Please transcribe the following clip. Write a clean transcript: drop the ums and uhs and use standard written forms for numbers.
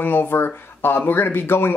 We're going to be going